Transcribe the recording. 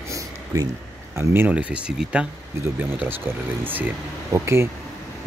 Quindi almeno le festività le dobbiamo trascorrere insieme, ok?